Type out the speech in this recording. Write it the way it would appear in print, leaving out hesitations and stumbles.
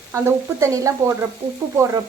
அந்த உப்பு தண்ணியெலாம் உப்பு போடுறப்ப.